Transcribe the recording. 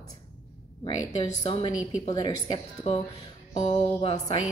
Right? There's so many people that are skeptical. Oh, well, science.